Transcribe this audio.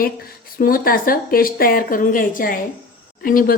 एक स्मूथ असं पेस्ट तयार करून घ्यायचे आहे. आणि बघा.